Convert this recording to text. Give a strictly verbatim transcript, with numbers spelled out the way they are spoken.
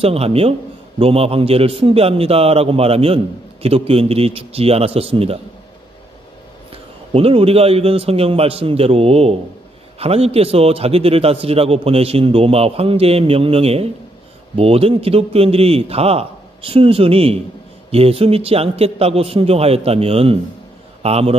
충성하며 로마 황제를 숭배합니다라고 말하면 기독교인들이 죽지 않았었습니다. 오늘 우리가 읽은 성경 말씀대로 하나님께서 자기들을 다스리라고 보내신 로마 황제의 명령에 모든 기독교인들이 다 순순히 예수 믿지 않겠다고 순종하였다면 아무런